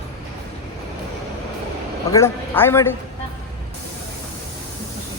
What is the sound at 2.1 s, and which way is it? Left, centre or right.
Speech, centre.